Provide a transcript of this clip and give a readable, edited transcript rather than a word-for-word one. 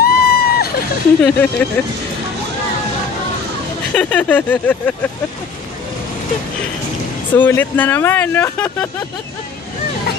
Sulit na naman, no?